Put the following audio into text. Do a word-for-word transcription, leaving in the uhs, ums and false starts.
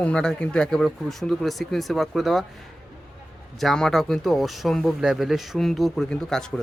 ওনাটা কিন্তু একেবারে খুব সুন্দর করে সিকোয়েন্সে ওয়ার্ক করে দেওয়া। জামাটাও কিন্তু অসম্ভব লেভেলে সুন্দর করে কিন্তু কাজ করে।